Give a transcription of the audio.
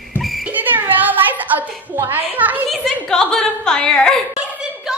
You didn't realize a Twilight? He's in Goblet of Fire. He's in